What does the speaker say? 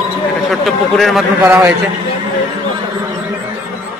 একটা ছোট্ট পুকুরের মতন করা হয়েছে।